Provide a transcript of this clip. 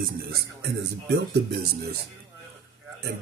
Business and has built the business and